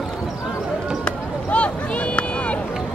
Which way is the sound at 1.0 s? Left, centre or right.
Left.